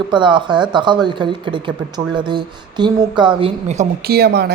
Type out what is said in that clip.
இருப்பதாக தகவல்கள் கிடைக்கப்பெற்றுள்ளது. திமுகவின் மிக முக்கியமான.